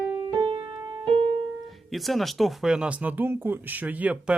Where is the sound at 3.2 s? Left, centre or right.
Right.